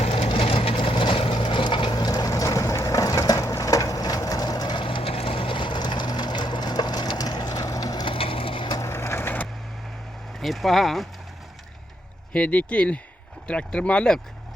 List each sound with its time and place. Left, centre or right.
0.2 s vehicle: left
8.0 s crushing: left
8.8 s crushing: left
10.4 s speech: centre
12.3 s speech: centre